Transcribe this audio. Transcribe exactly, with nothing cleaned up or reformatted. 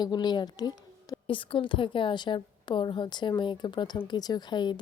এগুলি আর কি। তো স্কুল থেকে আসার পর হচ্ছে মেয়েকে প্রথম কিছু খাইয়ে।